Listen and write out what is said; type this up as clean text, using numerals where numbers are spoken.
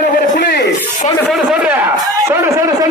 ஒரு புலி. சொல்ற சொல்ற சொல்ற சொல்ற சொல்ற.